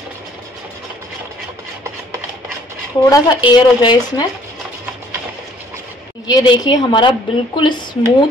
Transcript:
थोड़ा सा एयर हो जाए इसमें। ये देखिए हमारा बिल्कुल स्मूथ।